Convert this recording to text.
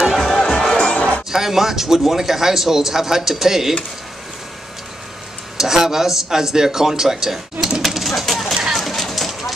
How much would Wanaka households have had to pay to have us as their contractor?